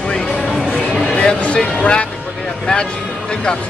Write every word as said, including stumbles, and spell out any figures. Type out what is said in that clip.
They have the same graphic, but they have matching pickups.